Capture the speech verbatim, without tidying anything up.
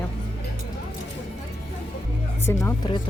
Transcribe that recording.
Ціна три.